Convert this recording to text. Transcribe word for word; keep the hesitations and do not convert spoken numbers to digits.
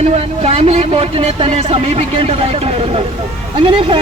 Family കോർട്ടിനെ തന്നെ സമീപിക്കേണ്ടതായിട്ട് വരുന്നു. അങ്ങനെ.